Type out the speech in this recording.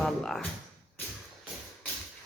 Vallahi.